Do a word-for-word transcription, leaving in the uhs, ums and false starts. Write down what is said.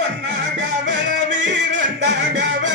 ஒன்னாங்க விளவி ரெண்டாங்க.